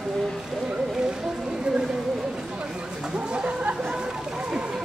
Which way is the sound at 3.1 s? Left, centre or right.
Right.